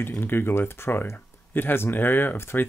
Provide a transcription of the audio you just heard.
In Google Earth Pro. It has an area of